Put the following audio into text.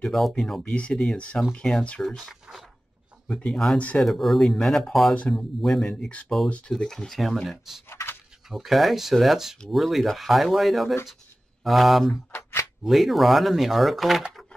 Developing obesity and some cancers, with the onset of early menopause in women exposed to the contaminants. Okay, so that's really the highlight of it. Later on in the article,